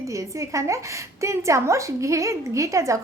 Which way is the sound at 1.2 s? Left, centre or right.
Right.